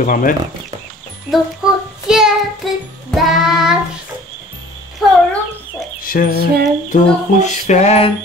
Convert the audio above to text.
Śpiewamy. Duchu Święty nasz. Się Duchu Święty.